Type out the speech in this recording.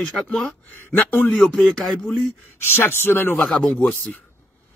Chak mwa, not only yo peye kay pou li, chak semèn yon vakabon gwòs li.